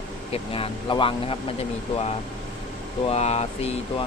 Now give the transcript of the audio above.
เก็บงานระวังนะครับ มันจะมีตัว C ตัว